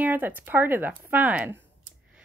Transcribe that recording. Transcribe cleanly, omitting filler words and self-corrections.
That's part of the fun.